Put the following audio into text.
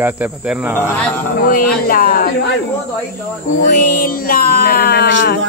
Paterna. Huela. Huela.